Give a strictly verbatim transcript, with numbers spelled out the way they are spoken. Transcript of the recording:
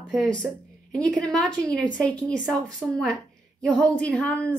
Person. And you can imagine, you know, taking yourself somewhere. You're holding hands.